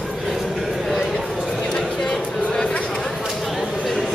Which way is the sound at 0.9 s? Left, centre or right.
Centre.